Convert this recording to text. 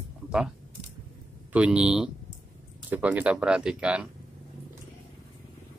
Apa? Bunyi. Coba kita perhatikan.